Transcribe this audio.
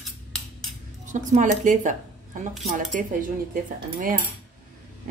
باش نقسمو على ثلاثة، خلينا نقسمو على ثلاثة يجوني ثلاثة أنواع.